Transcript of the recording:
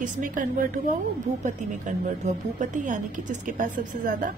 किसमें कन्वर्ट हुआ? वो भूपति में कन्वर्ट हुआ। भूपति यानी कि जिसके पास सबसे ज्यादा